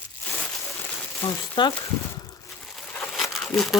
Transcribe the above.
Ось так. І в